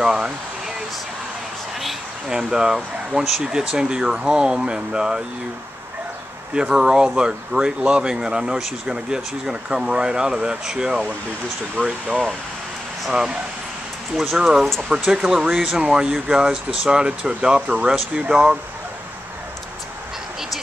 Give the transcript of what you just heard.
Shy. Very shy, very shy. And once she gets into your home and you give her all the great loving that I know she's going to get, she's going to come right out of that shell and be just a great dog. Was there a particular reason why you guys decided to adopt a rescue dog? It just